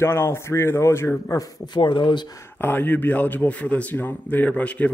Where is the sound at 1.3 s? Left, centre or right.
Left.